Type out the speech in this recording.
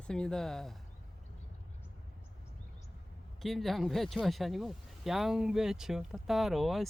왔습니다. 김장 배추밭이 아니고 양배추 따로.